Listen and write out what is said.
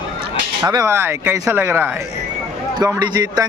अबे भाई, कैसा लग रहा है? कोंबडीची.